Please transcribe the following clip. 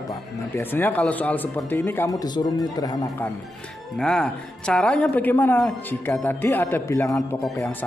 Nah, biasanya kalau soal seperti ini kamu disuruh menyederhanakan. Nah, caranya bagaimana? Jika tadi ada bilangan pokok yang